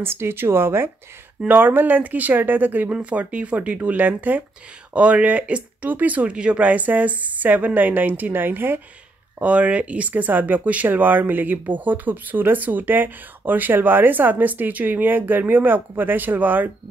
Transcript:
Stitch हुआ हुआ है। नॉर्मल लेंथ की शर्ट है, तकरीबन 40-42 लेंथ है। और इस to piece suit की जो प्राइस है 7999 है। और इसके साथ भी आपको शलवार मिलेगी। बहुत खूबसूरत सूट है और शलवारें साथ में स्टिच हुई हुई हैं। गर्मियों में आपको पता है शलवार।